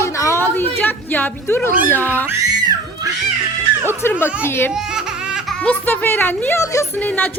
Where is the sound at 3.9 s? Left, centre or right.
Left.